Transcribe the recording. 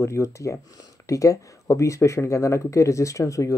हो रही होती है, ठीक है, ओबीस पेशेंट के अंदर ना, क्योंकि रेजिस्टेंस हुई।